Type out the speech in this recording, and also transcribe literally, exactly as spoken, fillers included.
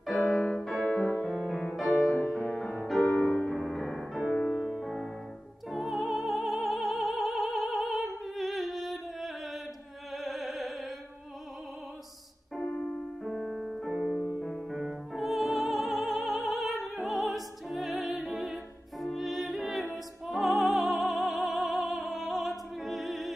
Domine Deus, Agnus Dei, Filius Patris.